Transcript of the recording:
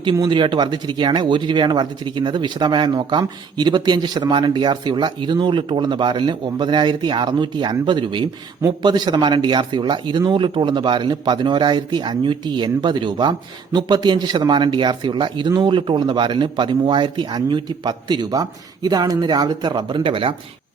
3 രൂപയായിട്ട് വർദ്ധിച്ചിരിക്കുകയാണ്. 1 രൂപയാണ് വർദ്ധിച്ചിരിക്കുന്നത്. വിശദമായി നോക്കാം. 25% DRC ഉള്ള 200 ലിറ്റർ കൊള്ളുന്ന ബാരലിന് 9,650 രൂപയും 30% DRC ഉള്ള 200 ലിറ്റർ കൊള്ളുന്ന ബാരലിന് 11,580 രൂപ, 35% DRC ഉള്ള 200 ലിറ്റർ കൊള്ളുന്ന ബാരലിന് 13,510 രൂപ. ഇതാണ് ഇന്ന് രാവിലത്തെ റബ്ബറിന്റെ വില.